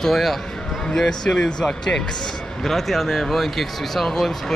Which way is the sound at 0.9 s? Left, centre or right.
Centre.